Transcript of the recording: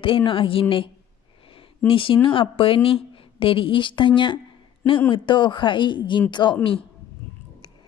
T'e nuꞌa gi ne. Ni xi nuꞌa po̱ni de ri ixtaña, nuꞌmu̱ toꞌo jaꞌi gi ntsꞌoꞌmi.